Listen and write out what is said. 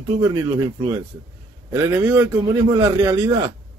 Youtubers ni los influencers. El enemigo del comunismo es la realidad.